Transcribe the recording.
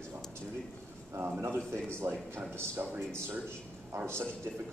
Of opportunity. And other things like kind of discovery and search are such difficult.